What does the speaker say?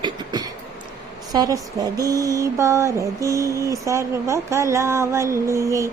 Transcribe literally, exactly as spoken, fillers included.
Saraswati Bharathi சர்வகலாவல்லியை.